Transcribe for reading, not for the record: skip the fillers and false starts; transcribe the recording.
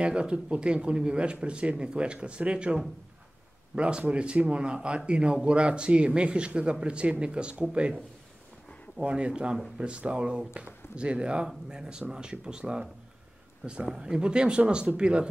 Njega tudi potem, ko ni bil več predsednik, večkrat srečal. Bila sva recimo na inavguraciji mehiškega predsednika skupaj, on je tam predstavljal ZDA, mene so naši poslali. In potem so nastopila.